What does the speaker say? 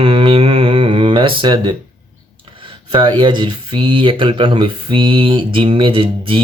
মিন মাসাদ। ফা ইয়াজির ফি, একাল টান হবে ফি, জিম যে জি।